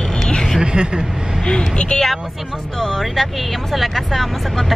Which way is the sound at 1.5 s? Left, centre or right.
Left.